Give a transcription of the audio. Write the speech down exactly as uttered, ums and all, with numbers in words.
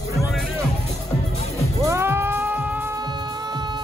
What do you want me to do? Whoa!